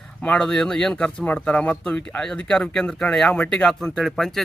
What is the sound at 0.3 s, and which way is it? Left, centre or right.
Speech, centre.